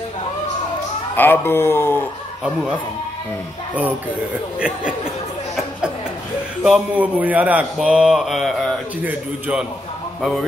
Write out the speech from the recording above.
Abụ Ọmụ afọ m. Okay. Ọmụ bụ onye a na-akpọ Chinedu John. Ma bụ.